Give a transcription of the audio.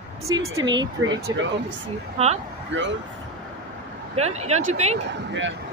Seems to me pretty typical to see. Huh? Drones? Don't you think? Yeah.